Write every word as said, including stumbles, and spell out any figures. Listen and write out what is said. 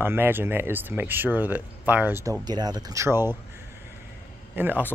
I imagine that is to make sure that fires don't get out of control. And it also